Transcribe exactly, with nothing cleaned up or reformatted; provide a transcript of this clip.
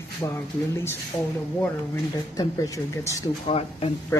Valve release all the water when the temperature gets too hot and pressure.